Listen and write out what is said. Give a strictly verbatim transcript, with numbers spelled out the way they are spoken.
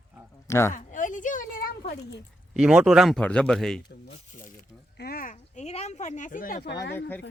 હા. ઓલી જો, ઓલી રામફળી છે. ઈ મોટું રામફળ જબર છે ઈ. હા, એ રામફળ ને આ સીતાફળ. રામફળ.